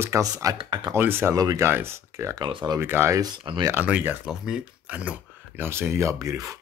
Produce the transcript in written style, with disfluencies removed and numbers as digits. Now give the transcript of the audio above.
I can only say I love you guys. Okay, I can only say I love you guys. I know you guys love me. I know. You know what I'm saying? You are beautiful.